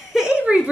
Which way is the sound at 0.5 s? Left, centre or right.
Right.